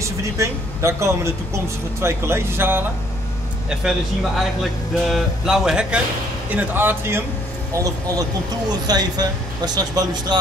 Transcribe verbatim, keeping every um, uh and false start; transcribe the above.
Verdieping, daar komen de toekomstige twee collegezalen. En verder zien we eigenlijk de blauwe hekken in het atrium. Alle, alle contouren geven, waar straks balustrade.